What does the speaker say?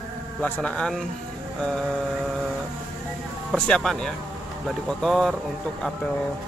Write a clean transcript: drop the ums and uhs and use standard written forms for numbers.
Pelaksanaan persiapan ya, gladi kotor untuk apel.